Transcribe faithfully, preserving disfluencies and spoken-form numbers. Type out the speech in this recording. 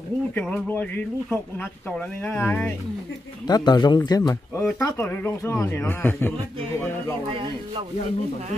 Ta tỏ rong thế mà. Ờ, ta tỏ rong sao này nó.